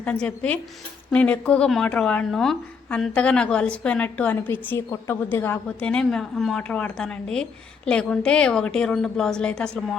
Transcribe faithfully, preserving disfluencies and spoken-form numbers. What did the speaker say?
అని చెప్పి నేను ఎక్కువగా మోటార్ వాడను. అంతగా నాకు అలసిపోయినట్టు అనిపించి కుట్టబుద్ధి కాకపోతేనే మోటార్ వాడతానండి. లేకుంటే ఒకటి రెండు బ్లౌజులు అయితే అసలు.